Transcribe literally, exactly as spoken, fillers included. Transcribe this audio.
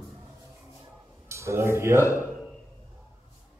Right here.